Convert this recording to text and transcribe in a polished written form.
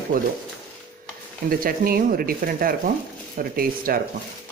போதும். இந்த சட்னியும் ஒரு டிஃப்ரெண்ட்டாக இருக்கும், ஒரு டேஸ்ட்டாக இருக்கும்.